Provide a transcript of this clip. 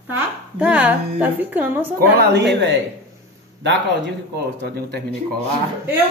Tá? Tá ficando. Nossa, cola ali, velho. Dá a Claudinho que cola. Claudinho terminei de colar. Eu